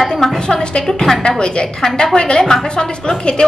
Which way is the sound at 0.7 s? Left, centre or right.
Left.